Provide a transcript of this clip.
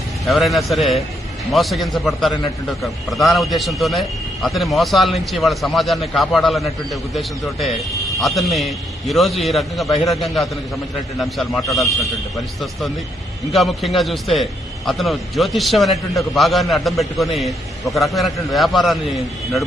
ఎవరైనా సరే మోసగించబడతారనేటువంటి ఒక ప్రధాన ఉద్దేశంతోనే, అతని మోసాల నుంచి వాళ్ళ సమాజాన్ని కాపాడాలనేటువంటి ఉద్దేశంతో అతన్ని ఈరోజు ఈ రకంగా బహిరంగంగా అతనికి సంబంధించినటువంటి అంశాలు మాట్లాడాల్సినటువంటి పరిస్థితి వస్తుంది. ఇంకా ముఖ్యంగా చూస్తే అతను జ్యోతిష్యం అనేటువంటి ఒక భాగాన్ని అడ్డం పెట్టుకుని ఒక రకమైనటువంటి వ్యాపారాన్ని నడుపుతున్నాడు.